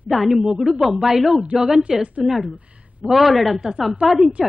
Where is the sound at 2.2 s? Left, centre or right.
Centre.